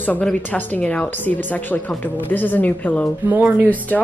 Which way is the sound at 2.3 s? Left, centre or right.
Left.